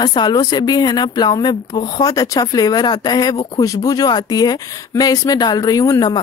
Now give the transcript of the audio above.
मसालों से भी है ना पुलाव में बहुत अच्छा फ्लेवर आता है, वो खुशबू जो आती है। मैं इसमें डाल रही हूँ नमक।